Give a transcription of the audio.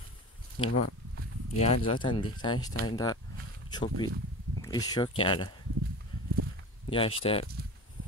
Ama yani zaten Liechtenstein'da çok bir iş yok yani. Ya işte.